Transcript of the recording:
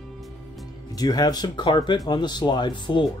You do have some carpet on the slide floor.